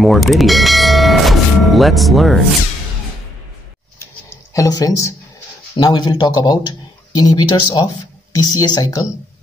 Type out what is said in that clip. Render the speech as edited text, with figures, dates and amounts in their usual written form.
More videos. Let's learn. Hello friends, now we will talk about inhibitors of TCA cycle.